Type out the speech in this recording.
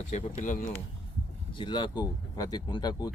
చేప పిల్లలను జిల్లాకు ప్రతి కుంటకు.